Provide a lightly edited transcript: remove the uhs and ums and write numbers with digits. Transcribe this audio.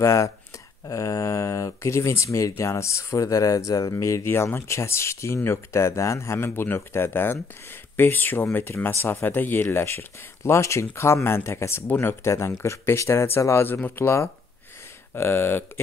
Və Qrinviç meridianı 0 dərəcəli meridianın kəsişdiyi nöqtədən, həmin bu nöqtədən 500 km məsafədə yerləşir. Lakin K məntəqəsi bu nöqtədən 45 dərəcəli azimutla,